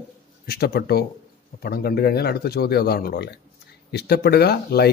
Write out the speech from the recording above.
ഇഷ്ടപ്പെട്ടോ? പടം കണ്ടു കഴിഞ്ഞാൽ അടുത്ത ചോദ്യം അതാണല്ലോ അല്ലേ? ഇഷ്ടപ്പെടുക, ലൈക്ക്.